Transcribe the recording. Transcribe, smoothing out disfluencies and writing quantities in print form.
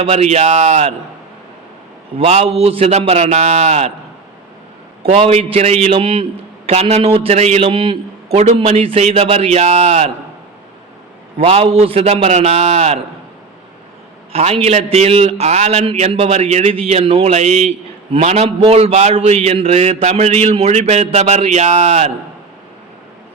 யார்? வ.உ. சிதம்பரனார். கோவை சிறையிலும் கண்ணனூர் சிறையிலும் கொடும்பணி செய்தவர் யார்? வ.உ. சிதம்பரனார். ஆங்கிலத்தில் ஆலன் என்பவர் எழுதிய நூலை மனம் போல் வாழ்வு என்று தமிழில் மொழிபெயர்த்தவர் யார்?